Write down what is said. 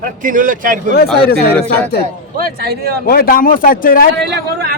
3 হলে 4। ওই চার। 3 হলে চার। ওই দামও 4 4 8।